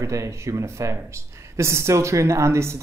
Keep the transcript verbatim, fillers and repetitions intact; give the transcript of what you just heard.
Everyday human affairs. This is still true in the Andes today.